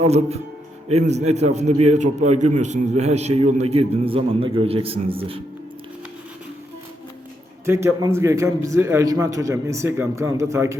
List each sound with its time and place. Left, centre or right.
0.0 s a man's voice: right
7.6 s a man's voice: centre